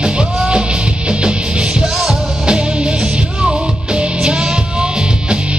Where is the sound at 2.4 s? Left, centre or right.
Right.